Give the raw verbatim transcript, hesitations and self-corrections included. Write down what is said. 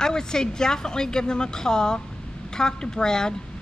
I would say definitely give them a call, talk to Brad.